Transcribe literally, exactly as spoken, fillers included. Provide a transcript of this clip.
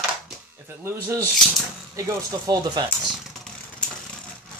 If it loses, it goes to full defense.